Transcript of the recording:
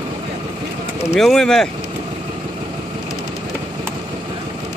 မျိုးဝင်းပဲ။